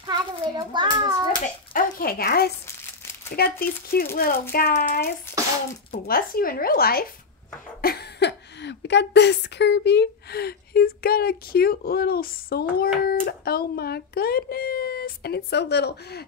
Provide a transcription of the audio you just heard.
Got a little ball. Just rip it. Okay, guys. We got these cute little guys. Bless you in real life. We got this Kirby. He's got a cute little sword. Oh my goodness. And it's so little.